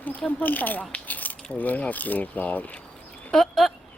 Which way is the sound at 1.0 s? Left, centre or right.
Left.